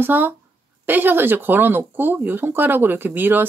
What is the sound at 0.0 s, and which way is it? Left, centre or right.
Speech, right.